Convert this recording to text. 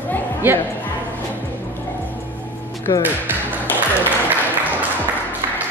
Yep. Yeah. Good. Good.